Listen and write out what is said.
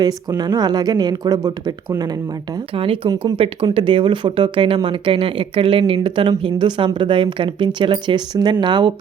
వేసుకున్నాను. అలాగే నేను కూడా బొట్టు పెట్టుకున్నాను అనమాట. కానీ కుంకుమ పెట్టుకుంటే దేవుళ్ళ ఫోటోకైనా మనకైనా ఎక్కడ లేని నిండుతనం, హిందూ సాంప్రదాయం కనిపించేలా చేస్తుందని నా.